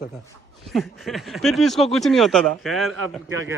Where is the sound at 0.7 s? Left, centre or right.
Centre.